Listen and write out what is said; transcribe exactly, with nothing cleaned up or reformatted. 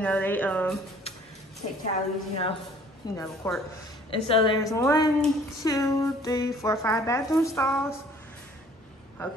You know, they um take tallies, you know, you know, court. And so there's one, two, three, four, five bathroom stalls. Okay.